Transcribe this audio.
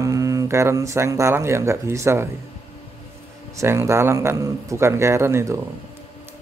Karen seng talang ya nggak bisa. Seng talang kan bukan karen itu.